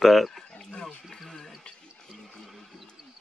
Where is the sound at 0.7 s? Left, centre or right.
Left.